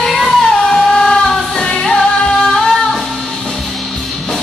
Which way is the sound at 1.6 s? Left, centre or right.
Centre.